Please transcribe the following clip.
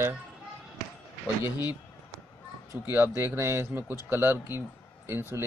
और यही चूँकि आप देख रहे हैं इसमें कुछ कलर की इंसुलेशन।